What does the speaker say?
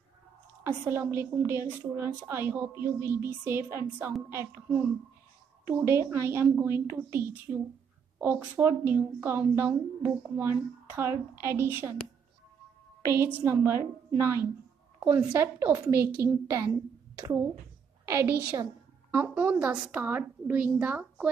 Assalamu alaikum dear students, I hope you will be safe and sound at home. Today I am going to teach you Oxford New Countdown Book 1 3rd edition, page number 9. Concept of making 10 through addition. Now on the start doing the